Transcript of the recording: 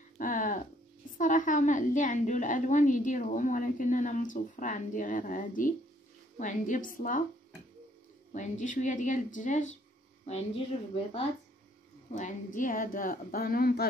صراحة ما اللي عنده الألوان يديرهم، ولكن أنا متوفرة عندي غير هادي، وعندي بصله، وعندي شوية ديال الدجاج، وعندي جوج بيضات، وعندي هذا دانون.